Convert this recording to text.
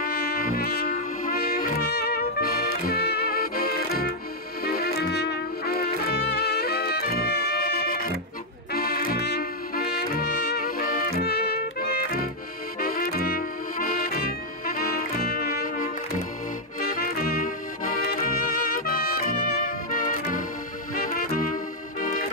(no speech)